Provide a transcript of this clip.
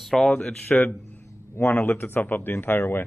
Installed, it should want to lift itself up the entire way.